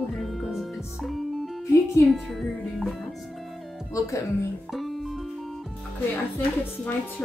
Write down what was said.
Hair because it's peeking through the mask. Look at me. Okay, I think it's my turn.